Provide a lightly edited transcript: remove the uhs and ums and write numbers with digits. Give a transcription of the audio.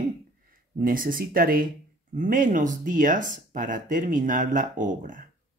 Necesitaré menos días para terminar la obra.